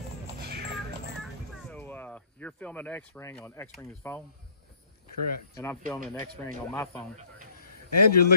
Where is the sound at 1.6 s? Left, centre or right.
Centre.